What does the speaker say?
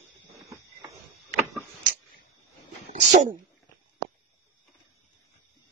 Suru.